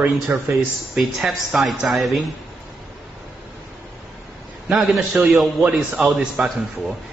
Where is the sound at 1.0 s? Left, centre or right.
Centre.